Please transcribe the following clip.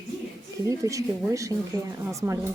Квіточки, вишеньки з малюнком.